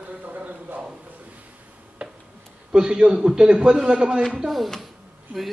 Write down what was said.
Pues si ustedes fueron a la Cámara de Diputados.